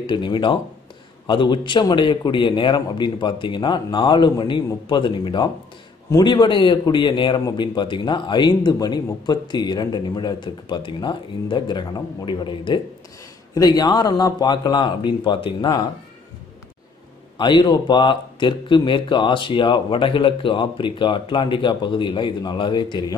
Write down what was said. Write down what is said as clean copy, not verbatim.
8 நிமிடம். அது உச்சமடையக்கூடிய நேரம் அப்படின்னு பார்த்தீங்கன்னா 4 மணி 30 நிமிடம். முடிவடையக்கூடிய நேரம் அப்படின்னு பார்த்தீங்கன்னா 5 மணி 32 நிமிடத்திற்கு பார்த்தீங்கன்னா இந்த கிரகணம் முடிவடையுது. இதை யாரெல்லாம் பார்க்கலாம் அப்படின்னு பார்த்தீங்கன்னா ஐரோப்பா, தெற்கு மேற்கு ஆசியா, வடகிழக்கு ஆப்பிரிக்கா, அட்லாண்டிகா பகுதியில் இது நல்லாவே தெரியும்.